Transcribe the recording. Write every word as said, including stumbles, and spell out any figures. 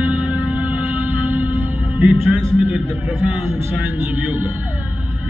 He transmitted the profound science of yoga.